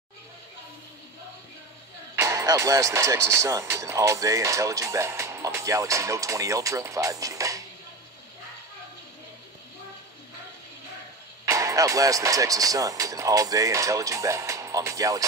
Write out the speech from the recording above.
Outlast the Texas sun with an all-day intelligent battery on the Galaxy Note 20 Ultra 5G. Outlast the Texas sun with an all-day intelligent battery on the Galaxy.